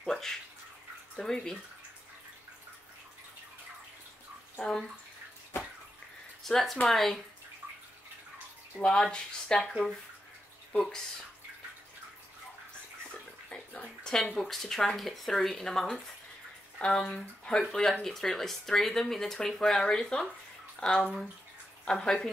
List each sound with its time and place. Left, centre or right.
0.0 s bathtub: centre
1.1 s speech: centre
4.6 s speech: centre
6.4 s speech: centre
8.8 s speech: centre
13.5 s bathtub: centre
14.1 s speech: centre
17.6 s speech: centre